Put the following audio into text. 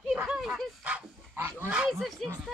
Ой, со всех.